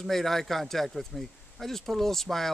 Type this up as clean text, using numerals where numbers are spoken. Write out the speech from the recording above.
Made eye contact with me. I just put a little smile.